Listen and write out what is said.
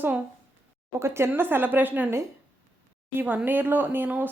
ఒక చిన్న సెలబ్రేషన్ అండి. ఈ 1 ఇయర్లో నేను.